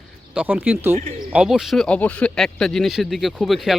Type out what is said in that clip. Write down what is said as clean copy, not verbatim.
তখন কিন্তু অবশ্যই অবশ্যই একটা জিনিসের দিকে খুবই খেয়াল।